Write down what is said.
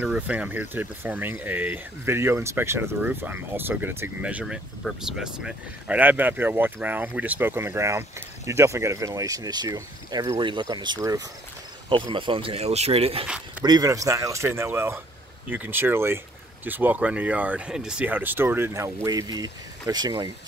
Roofing. I'm here today performing a video inspection of the roof. I'm also going to take measurement for purpose of estimate. All right, I've been up here, I walked around, we just spoke on the ground. You definitely got a ventilation issue everywhere you look on this roof. Hopefully my phone's going to illustrate it, but even if it's not illustrating that well, you can surely just walk around your yard and just see how distorted and how wavy those shingling.